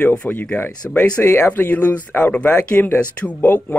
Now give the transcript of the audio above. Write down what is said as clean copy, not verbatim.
For you guys. So basically, after you lose out the vacuum, there's two bolts.